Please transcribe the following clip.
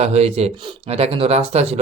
হয়েছে। এটা কিন্তু রাস্তা ছিল।